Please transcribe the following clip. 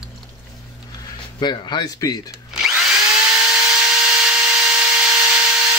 There, high speed.